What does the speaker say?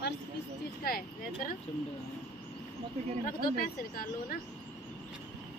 Purse किस चीज का है? रख दो, पैसे निकाल लो ना।